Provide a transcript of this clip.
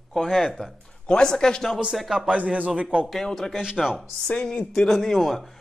Correta. Com essa questão você é capaz de resolver qualquer outra questão, sem mentira nenhuma.